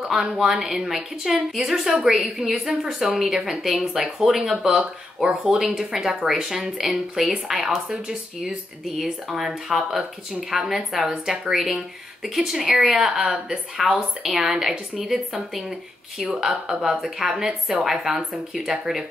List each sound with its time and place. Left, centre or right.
0.1 s speech: centre
4.6 s speech: right
5.8 s speech: centre
12.4 s speech: centre